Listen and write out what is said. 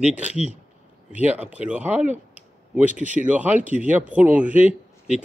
L'écrit vient après l'oral, ou est-ce que c'est l'oral qui vient prolonger l'écrit?